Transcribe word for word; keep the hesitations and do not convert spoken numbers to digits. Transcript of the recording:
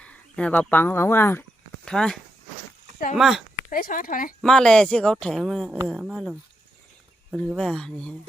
เนี่ยปปังเขาว่าถอย มา ไปช้อนถอย มาเลยสิเขาแถมเออมาลงมันคือแบบนี้.